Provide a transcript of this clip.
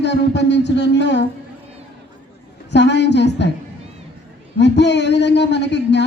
రూపొందించడంలో సహాయం చేస్తాయి. విద్య ఏ విధంగా మనకి జ్ఞానం.